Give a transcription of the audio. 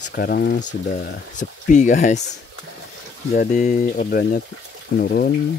Sekarang sudah sepi guys. Jadi orderannya menurun.